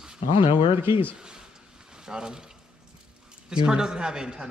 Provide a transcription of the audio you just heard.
I don't know. Where are the keys? Got them. This car doesn't have antenna.